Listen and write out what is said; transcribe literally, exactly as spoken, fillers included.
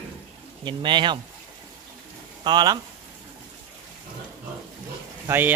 Nhìn mê không? To lắm. Rồi.